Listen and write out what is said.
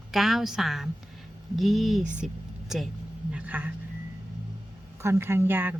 9 3 27 นะคะ ค่อนข้างยาก